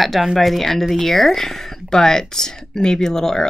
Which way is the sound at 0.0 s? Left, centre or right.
Centre.